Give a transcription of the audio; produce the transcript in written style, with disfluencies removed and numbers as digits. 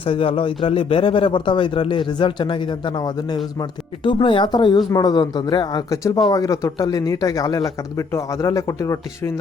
ಅಲ್ಲೋ ಇದರಲ್ಲಿ ಬೇರೆ ಬೇರೆ ಬರ್ತವೆ. ಇದರಲ್ಲಿ ರಿಸಲ್ಟ್ ಚೆನ್ನಾಗಿದೆ ಅಂತ ನಾವು ಅದನ್ನೇ ಯೂಸ್ ಮಾಡ್ತೀವಿ. ಈ ಟ್ಯೂಬ್ನ ಯಾವ ಥರ ಯೂಸ್ ಮಾಡೋದು ಅಂತಂದ್ರೆ, ಆ ಕಚ್ಚಲ್ಬಾವಾಗಿರೋ ತೊಟ್ಟಲ್ಲಿ ನೀಟಾಗಿ ಹಾಲೆಲ್ಲ ಕರೆದ್ಬಿಟ್ಟು ಅದರಲ್ಲೇ ಕೊಟ್ಟಿರೋ ಟಿಶ್ಯೂ ಇಂದ.